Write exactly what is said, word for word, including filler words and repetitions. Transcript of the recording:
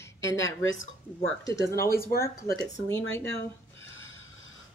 And that risk worked. It doesn't always work. Look at Celine right now.